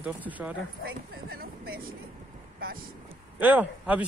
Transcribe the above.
Doch zu schade. Fängt man immer noch Bäschli? Basch. Ja, habe ich.